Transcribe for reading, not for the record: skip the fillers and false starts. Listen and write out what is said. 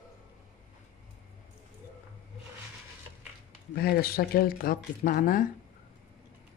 بهذا الشكل تغطت معنا.